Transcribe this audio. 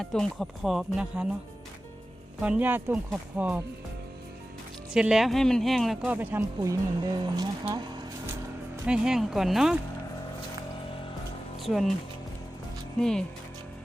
ตรงขอบๆนะคะเนาะ ถอนหญ้าตรงขอบๆเสร็จแล้วให้มันแห้งแล้วก็ไปทำปุ๋ยเหมือนเดิมนะคะ ให้แห้งก่อนเนาะ ส่วน นี่